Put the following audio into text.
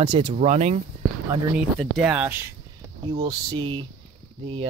Once it's running, underneath the dash, you will see the